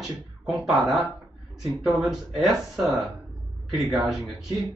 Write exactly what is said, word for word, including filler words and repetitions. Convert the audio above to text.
Comparar, assim, pelo menos essa krigagem aqui.